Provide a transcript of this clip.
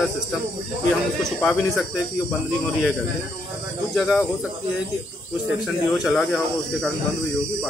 System कि हम उसको छुपा भी नहीं सकते कि वो बंद नहीं हो रही है करके। कुछ जगह हो सकती है कि कुछ सेक्शन भी हो चला गया होगा, उसके कारण बंद हुई होगी।